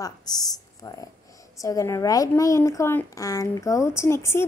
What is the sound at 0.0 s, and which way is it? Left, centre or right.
Speech, centre.